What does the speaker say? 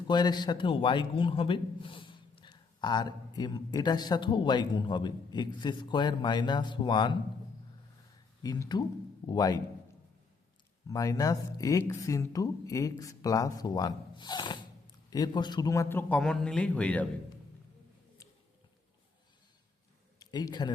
স্কোয়ারের সাথে ওয়াই গুণ হবে আর এটার সাথেও ওয়াই গুণ হবে, x square minus one into y minus x into x plus one। এরপর শুধুমাত্র কমন নিলেই হয়ে যাবে। এইখানে।